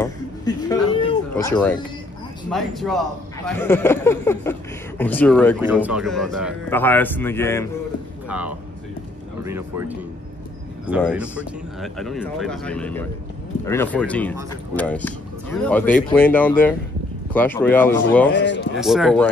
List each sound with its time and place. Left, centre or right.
0.0 s a sound: centre
2.5 s a man's voice: centre
8.3 s a man's voice: centre
18.3 s speech: left
18.8 s a man's voice: centre